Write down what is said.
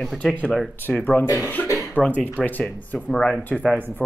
In particular to Bronze Age Britain, so from around 2400.